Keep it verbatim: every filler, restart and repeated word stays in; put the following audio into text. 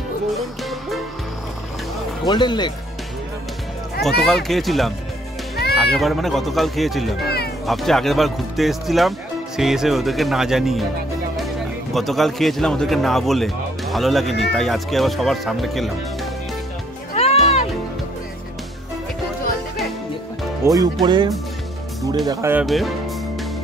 Golden lake গতকাল খেয়েছিলাম, আগেরবার মানে গতকাল খেয়েছিলাম, ভাবছি আগেরবার ঘুরতে এসেছিলাম সেই এসে ওদেরকে না জানিয়ে, গতকাল খেয়েছিলাম ওদেরকে না বলে, ভালো লাগেনি, তাই আজকে আবার সবার সামনে খেলাম। ওই উপরে দূরে দেখা যাবে।